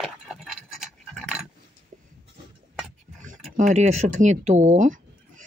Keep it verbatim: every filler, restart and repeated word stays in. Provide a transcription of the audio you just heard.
Орешек не то.